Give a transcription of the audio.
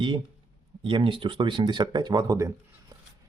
І ємністю 185 Вт годин.